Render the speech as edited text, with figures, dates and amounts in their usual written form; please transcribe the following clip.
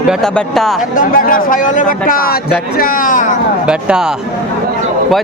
বেটা বেটা। একদম বেটা, সাইওয়ালের বেটা। চাচা। বেটা। কয়?